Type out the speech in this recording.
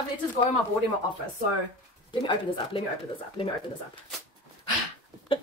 Letters go on my board in my office. So let me open this up. Let me open this up. Let me open this up.